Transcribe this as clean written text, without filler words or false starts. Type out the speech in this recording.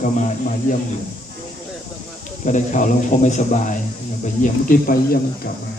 ก็มาเยี่ยมอยู่ ก็ได้ข่าวหลวงพ่อไม่สบายไปเยี่ยมเมื่อกี้ไปเยี่ยมกลับมา